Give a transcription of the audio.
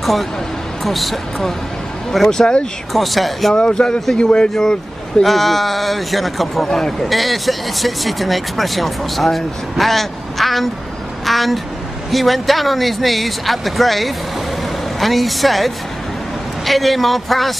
Corsage? Corsage. No, that was that the thing you wear in your thing, isn't it? Je ne comprends pas. Okay. C'est une expression française. And he went down on his knees at the grave and he said, "Aidez mon prince.